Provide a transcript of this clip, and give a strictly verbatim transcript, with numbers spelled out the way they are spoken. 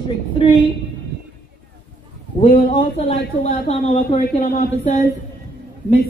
District three. We will also like to welcome our curriculum officers, Miz